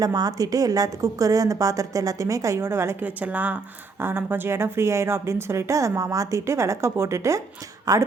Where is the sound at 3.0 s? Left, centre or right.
Centre.